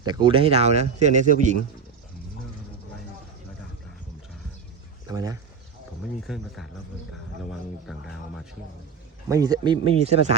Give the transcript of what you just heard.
แต่กูได้ให้ดาวนะเสื้อนี้เสื้อผู้หญิง ผมเลิกระบบไล่ระดับตาผมช้า ทำไมนะ ผมไม่มีเส้นประสาทรอบดวงตาระวังต่างดาวมาช่วย ไม่มีเส้นประสาท